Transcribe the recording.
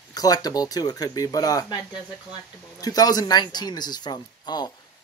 Collectible, too, it could be. But It's meant as a collectible. 2019 this is from. Oh.